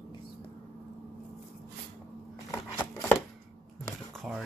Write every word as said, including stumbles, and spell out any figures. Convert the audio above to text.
Another card.